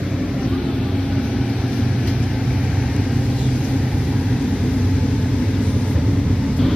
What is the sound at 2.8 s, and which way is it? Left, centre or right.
Vehicle, centre.